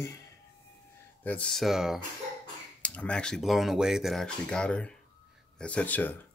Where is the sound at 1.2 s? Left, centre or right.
Centre.